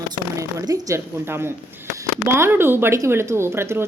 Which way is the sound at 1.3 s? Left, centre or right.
Right.